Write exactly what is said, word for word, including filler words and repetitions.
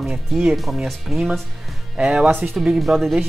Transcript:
Minha tia, com minhas primas. É, eu assisto o Big Brother desde